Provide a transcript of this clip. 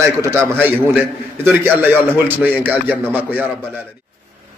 Laykototaama hay e huunde. Mi torike Allah yo Allah holtinoy en ka aljanna makko, ya rabbal alamin.